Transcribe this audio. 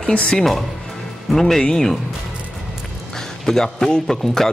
Aqui em cima, ó, no meinho. Pegar a polpa com